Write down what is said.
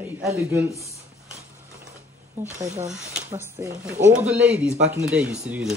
Elegance. Okay, done. Let's see. All the ladies back in the day used to do this.